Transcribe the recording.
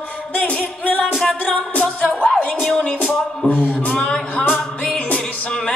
They hit me like a drum 'cause they're wearing uniform. My heartbeat is a